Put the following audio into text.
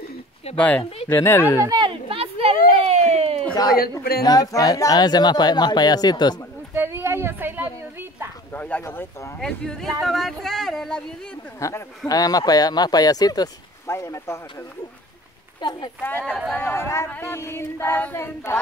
Vaya, Leonel. Leonel, pásele. Háganse más payasitos. Usted diga, yo soy la viudita. Yo soy la viudita. El viudito va a ser, la viudito. Hagan más payasitos. Vaya, me toca alrededor. Está la pinta.